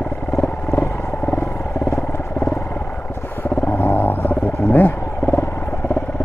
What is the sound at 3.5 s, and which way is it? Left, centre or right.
Wild animals, left.